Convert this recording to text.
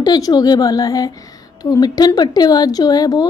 चोगे वाला है। तो मिट्ठन पट्टेवाद जो है वो